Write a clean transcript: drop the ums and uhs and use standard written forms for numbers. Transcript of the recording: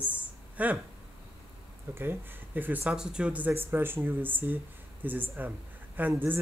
M. Okay, if you substitute this expression, you will see this is M, and this